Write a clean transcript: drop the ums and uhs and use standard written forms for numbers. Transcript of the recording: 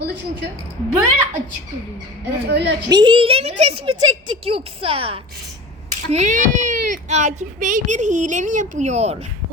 Çünkü. Böyle açık oluyor. Evet, öyle açık. Bir hile mi tespit ettik yoksa? Akif Bey bir hile mi yapıyor?